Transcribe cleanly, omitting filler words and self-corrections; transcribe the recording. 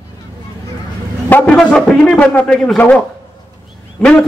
But because ol pikinini bai inap mekim disla wok. Mi no